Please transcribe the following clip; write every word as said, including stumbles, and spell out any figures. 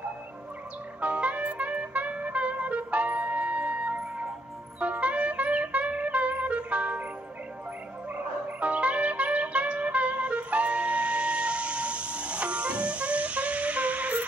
(no speech)